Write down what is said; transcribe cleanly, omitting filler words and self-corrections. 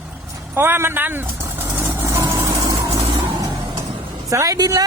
เพราะว่ามันดัน สไลด์ดินเลย